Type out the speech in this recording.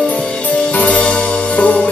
(no speech)